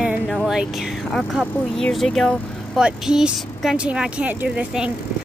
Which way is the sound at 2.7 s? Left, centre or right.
Centre.